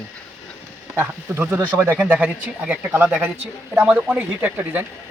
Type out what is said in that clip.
একটু ধৈর্য ধরে সবাই দেখেন, দেখা দিচ্ছি। আগে একটা কালার দেখা দিচ্ছি। এটা আমাদের অনেক হিট একটা ডিজাইন।